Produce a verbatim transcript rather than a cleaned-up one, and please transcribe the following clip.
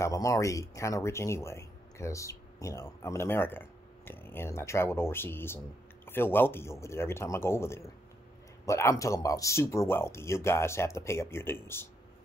I'm already kind of rich anyway, because, you know, I'm in America, okay, and I traveled overseas, and I feel wealthy over there every time I go over there. But I'm talking about super wealthy. You guys have to pay up your dues.